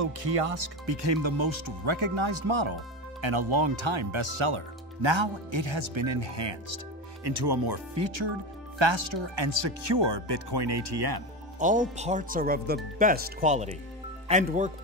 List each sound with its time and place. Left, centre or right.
0.8 s speech: right
7.2 s speech: right
11.6 s speech: centre